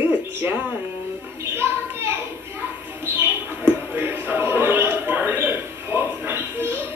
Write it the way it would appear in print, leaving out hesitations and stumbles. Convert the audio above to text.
Good job.